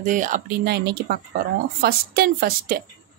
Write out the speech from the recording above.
அப்படின்னு தான் இன்றைக்கி பார்க்க போகிறோம். First and first.